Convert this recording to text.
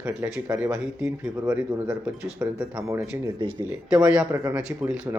खटल्याची कार्यवाही 3 फेब्रुवारी 2025 पर्यंत थांबवण्याचे निर्देश दिले. तेव्हा या प्रकरणाची पुढील सुनावणी.